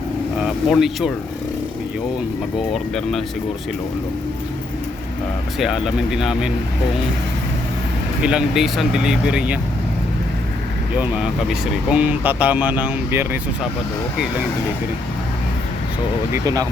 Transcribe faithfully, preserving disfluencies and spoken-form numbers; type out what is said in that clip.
Uh, furniture. Yun, mag-o-order na siguro si Lolo. Ah, kasi alamin din namin kung ilang days ang delivery niya. Yun mga kabisri. Kung tatama ng Biyernes o Sabado, okay lang yung delivery. So dito na ako.